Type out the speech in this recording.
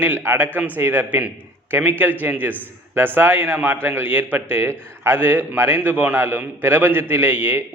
அடக்கம் செய்த பின் chemical changes, ரசாயன மாற்றங்கள் ஏற்பட்டு அது மறைந்து போனாலும் பிரபஞ்சத்திலேயே.